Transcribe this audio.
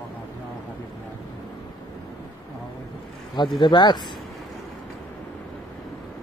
غادي دابا عكس.